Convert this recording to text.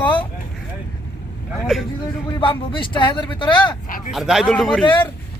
আমাদের বিজয় ডুবুরি বানবো 20টা হেদের ভিতরে। আর জাহিদুল ডুবুরি। আমাদের।